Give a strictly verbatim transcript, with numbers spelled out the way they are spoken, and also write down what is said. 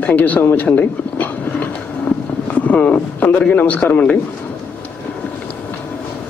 Thank you so much అండి. ఆ, అందరికీ నమస్కారం అండి.